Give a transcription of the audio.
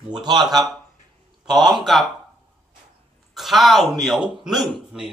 หมูทอดครับ พร้อมกับข้าวเหนียวนึ่งนี่